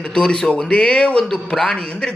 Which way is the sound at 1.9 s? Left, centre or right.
Left.